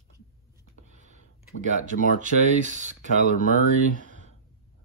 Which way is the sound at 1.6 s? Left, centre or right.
Right.